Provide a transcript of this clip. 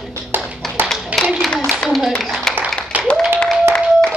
Thank you guys so much.